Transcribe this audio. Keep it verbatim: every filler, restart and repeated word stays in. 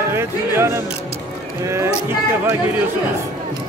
Evet Hülya Hanım, e, ilk defa geliyorsunuz.